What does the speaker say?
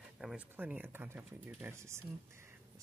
That means plenty of content for you guys to see.